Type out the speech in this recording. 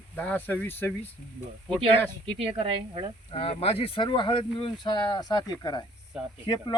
10-26-26. किती एकर आहे हळद? माझी सर्व हळद मिळून 7 एकर आहे. हे 7 एकर. प्लॉट.